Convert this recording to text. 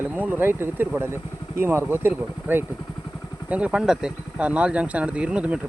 ಮೂಲು ರೈಟಿಗೆ ತಿರ್ಗೊಡಲ್ಲಿ ಈ ಮಾರ್ಗ ತಿರ್ಗೋಡು ರೈಟಿಗೆ. ಎಂಕುಲು ಪಂಡತ್ತೆ ಆ ನಾಲ್ ಜಂಕ್ಷನ್ ನಡ್ದು 200 ಮೀಟ್ರ್.